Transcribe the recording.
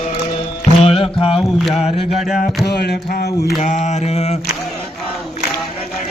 फळ खाऊ यार गड्या, फळ खाऊ यार.